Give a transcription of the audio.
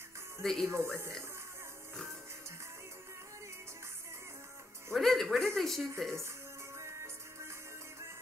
The Evil Within. Where did they shoot this?